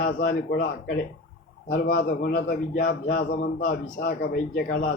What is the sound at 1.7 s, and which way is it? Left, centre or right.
A man's voice, left.